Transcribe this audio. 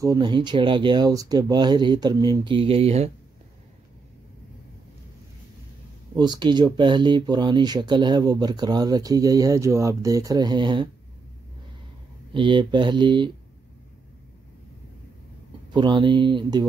को नहीं छेड़ा गया, उसके बाहर ही तरमीम की गई है। उसकी जो पहली पुरानी शक्ल है वो बरकरार रखी गई है, जो आप देख रहे हैं। ये पहली पुरानी दीवार।